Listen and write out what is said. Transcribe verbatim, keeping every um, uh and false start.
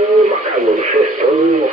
Makaron, sześć.